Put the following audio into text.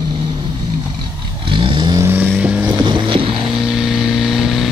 (no speech)